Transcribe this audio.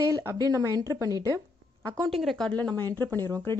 Sale அப்படின்னு நம்ம enter பண்ணிவிட்டு அக்கௌண்டிங் ரெக்கார்டில் நம்ம என்ட்ரு பண்ணிடுவோம்.